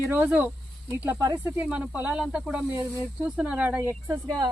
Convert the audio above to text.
ఈరోజు ఇట్లా పరిస్థితి మన పొలాలంతా కూడా మీరు చూస్తున్నారు. ఆడ ఎక్సెస్ గా.